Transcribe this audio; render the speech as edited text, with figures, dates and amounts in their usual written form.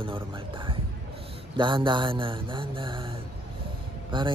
Normal tayo. Dahan-dahan na, dahan-dahan. Para